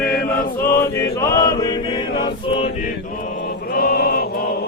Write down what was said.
На суді, даруй ми на суді доброго.